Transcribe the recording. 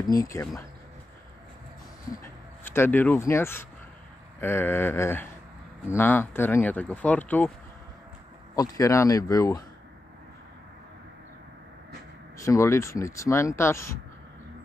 Październikiem. Wtedy również na terenie tego fortu otwierany był symboliczny cmentarz.